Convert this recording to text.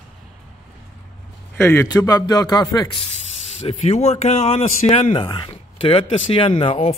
Hey YouTube, Abdel Carfix. If you're working on a Sienna, Toyota Sienna